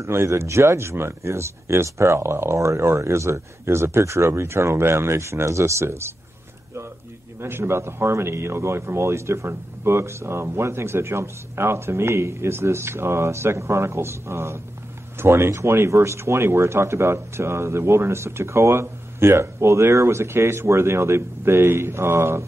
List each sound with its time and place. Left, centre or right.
0.0 s speech: right
7.3 s speech: right